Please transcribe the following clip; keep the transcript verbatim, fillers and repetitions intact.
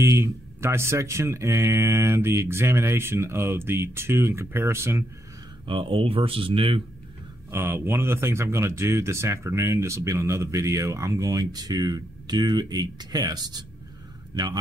The dissection and the examination of the two in comparison, uh, old versus new. Uh, one of the things I'm gonna do this afternoon, this will be in another video, I'm going to do a test. Now,